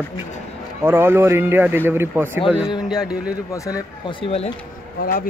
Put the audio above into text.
और all over India delivery possible है। All India delivery possible है। और आप।